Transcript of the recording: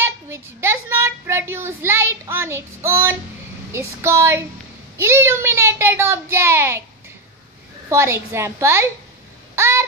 Which does not produce light on its own is called illuminated object. For example, Earth.